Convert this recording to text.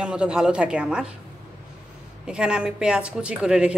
মতো ভালো থাকে আমার। এখানে আমি পেঁয়াজ কুচি করে রেখে।